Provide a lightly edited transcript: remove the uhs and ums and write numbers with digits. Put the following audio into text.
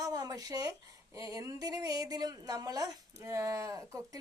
പക്ഷേ എന്തിനും ഏതിനും നമ്മൾ കൊക്കിൽ.